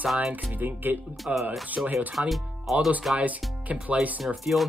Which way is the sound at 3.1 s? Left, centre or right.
Right.